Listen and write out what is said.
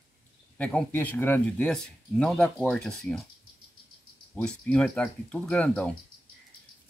Pegar um peixe grande desse, não dá corte assim, ó. O espinho vai estar aqui tudo grandão.